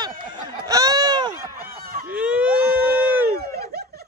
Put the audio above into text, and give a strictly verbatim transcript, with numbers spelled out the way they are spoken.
Ah!